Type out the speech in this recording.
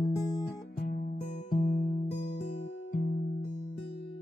(no speech)